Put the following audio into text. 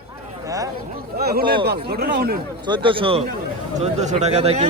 হ্যাঁ, 1400 টাকা।